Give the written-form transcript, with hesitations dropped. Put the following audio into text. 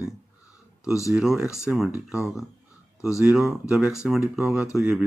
तो 0 x से multiply होगा, तो 0 जब x से मल्टीप्लाई होगा तो ये भी।